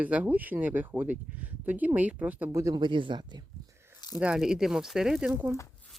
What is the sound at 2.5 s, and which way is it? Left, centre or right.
Speech, right.